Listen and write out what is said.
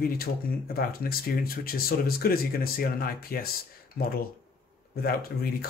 Really talking about an experience which is sort of as good as you're going to see on an IPS model without a really